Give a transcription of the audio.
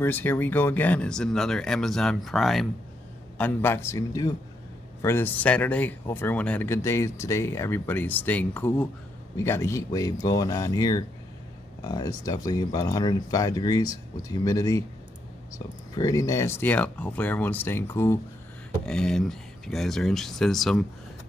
Here we go again. Is another Amazon Prime unboxing to do for this Saturday. Hope everyone had a good day today. Everybody's staying cool. We got a heat wave going on here. It's definitely about 105 degrees with humidity. So pretty nasty out. Hopefully everyone's staying cool. And if you guys are interested in some